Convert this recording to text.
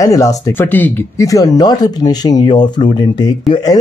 and elastic. Fatigue. If you are not replenishing your fluid intake, your